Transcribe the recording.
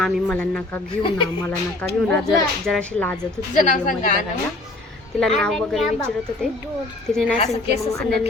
आम्ही मला नका घेऊ ना, मला नका घेऊ ना, जराशी लाजत होती व्हिडिओमध्ये बघायला. तिला नाव वगैरे विचारत होते, तिने नाही सांगितलं. मग अनन्या.